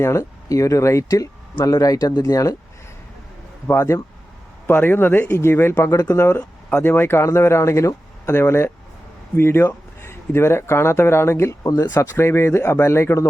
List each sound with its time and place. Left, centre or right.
0.0 s speech: left
2.2 s speech: left
3.7 s speech: left
4.6 s a man's voice: left
11.7 s speech: left
11.9 s speech: left